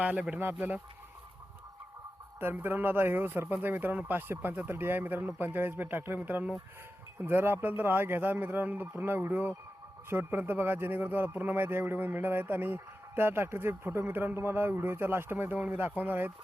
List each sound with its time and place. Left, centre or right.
0.0 s speech: right
2.4 s speech: right